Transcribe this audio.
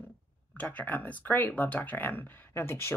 Dr. M is great. Love Dr. M. I don't think she'll